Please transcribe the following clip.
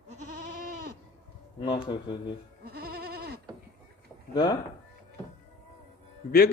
Насовцы здесь. Да? Бегай.